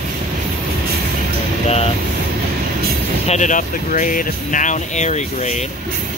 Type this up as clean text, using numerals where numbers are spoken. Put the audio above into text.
And headed up the grade, Mount Airy grade.